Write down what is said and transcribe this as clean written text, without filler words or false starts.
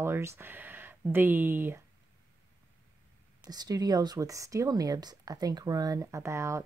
The Studios with steel nibs, I think, run about